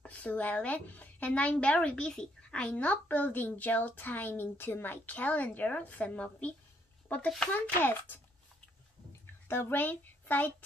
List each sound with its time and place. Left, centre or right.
0.0 s a woman's voice: centre
9.2 s a child's voice: left